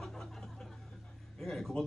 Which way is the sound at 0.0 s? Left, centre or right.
Centre.